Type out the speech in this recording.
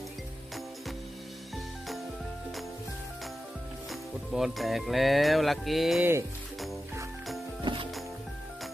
ฟุตบอลแตกแล้วลักกี้